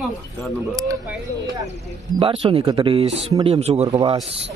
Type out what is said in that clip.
1231 medium super કપાસ.